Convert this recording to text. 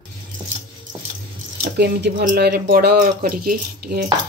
ତାକୁ ଏମିତି ଭଲରେ ବଡ଼ କରିକି ଟିକେ।